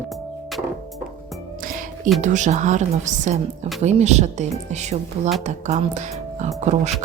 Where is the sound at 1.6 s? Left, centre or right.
Right.